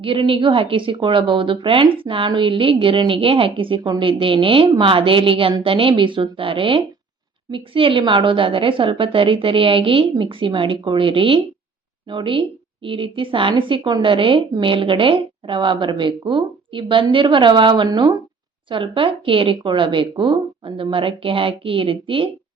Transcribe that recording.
ಗಿರಣಿಗೂ ಹಾಕಿಸಿಕೊಳ್ಳಬಹುದು friends. ನಾನು ಇಲ್ಲಿ ಗಿರಣಿಗೆ ಹಾಕಿಸಿಕೊಂಡಿದ್ದೇನೆ. ಮಾದೇಲಿಗೆ ಅಂತಲೇ ಬೀಸುತ್ತಾರೆ. ಮಿಕ್ಸಿಯಲ್ಲಿ ಮಾಡೋದಾದರೆ ಸ್ವಲ್ಪ ತರಿ ತರಿಯಾಗಿ ಮಿಕ್ಸಿ ಮಾಡಿಕೊಳ್ಳಿರಿ. ನೋಡಿ, ಈ ರೀತಿ ಸಾನಿಸಿಕೊಂಡರೆ ಮೇಲ್ಗಡೆ ರವಾ ಬರಬೇಕು. ಈ ಬಂದಿರುವ ರವಾವನ್ನು ಸ್ವಲ್ಪ ಕೇರಿಕೊಳ್ಳಬೇಕು. ಒಂದು ಮರಕ್ಕೆ ಹಾಕಿ ಈ ರೀತಿ.